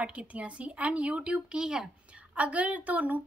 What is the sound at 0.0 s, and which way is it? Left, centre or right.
A woman's voice, right.